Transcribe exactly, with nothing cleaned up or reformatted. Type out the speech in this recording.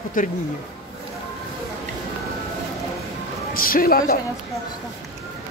Po Terminie. Trzy lata. Spojrzenia sprawdź to.